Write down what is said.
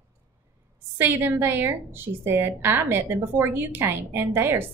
See them there, she said. I met them before you came, and they are